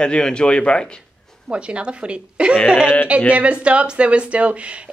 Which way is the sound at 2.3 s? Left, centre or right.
Right.